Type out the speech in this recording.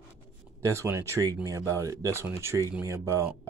That's what intrigued me about it. That's what intrigued me about.